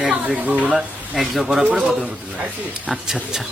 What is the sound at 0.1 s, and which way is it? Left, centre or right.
Speech, right.